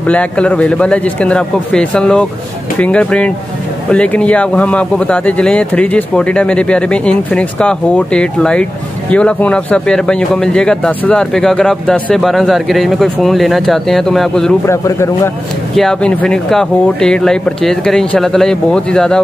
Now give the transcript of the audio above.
Black colour available है, जिसके अंदर आपको face unlock, fingerprint, लेकिन ये हम आपको बताते चले ये 3G supported है मेरे प्यारे भाई। इन्फिनिक्स का हॉट 8 लाइट, ये वाला फ़ोन आप सब प्यारे भाइयों को मिल जाएगा 10,000 रुपये का। अगर आप 10 से 12,000 की रेंज में कोई फ़ोन लेना चाहते हैं तो मैं आपको ज़रूर प्रेफर करूँगा कि आप इन्फिनिक्स का hot 8 light purchase करें। इंशाअल्लाह ताला ये बहुत ही ज़्यादा।